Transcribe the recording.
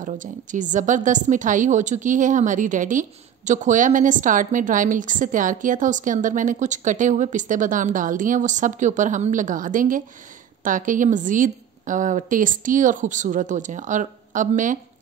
हो जाएं। जी ज़बरदस्त मिठाई हो चुकी है हमारी रेडी। जो खोया मैंने स्टार्ट में ड्राई मिल्क से तैयार किया था उसके अंदर मैंने कुछ कटे हुए पिस्ते बादाम डाल दिए हैं, वो सब के ऊपर हम लगा देंगे ताकि ये मज़ीद टेस्टी और ख़ूबसूरत हो जाएँ। और अब मैं